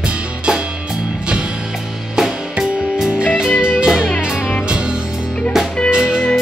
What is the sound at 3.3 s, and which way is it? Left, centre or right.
Music, centre.